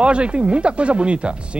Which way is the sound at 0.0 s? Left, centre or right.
Right.